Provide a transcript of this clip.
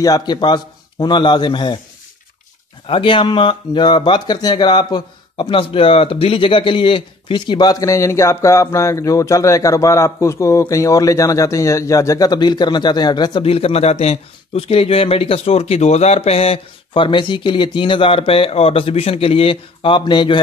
आपके पास होना लाजिम है। आगे हम बात करते हैं, अगर आप अपना तब्दीली जगह के लिए फ़ीस की बात करें, यानी कि आपका अपना जो चल रहा है कारोबार, आपको उसको कहीं और ले जाना चाहते हैं या जगह तब्दील करना चाहते हैं, एड्रेस तब्दील करना चाहते हैं, तो उसके लिए जो है मेडिकल स्टोर की 2000 रुपये है, फार्मेसी के लिए 3000 रुपये और डिस्ट्रीब्यूशन के लिए आपने जो है।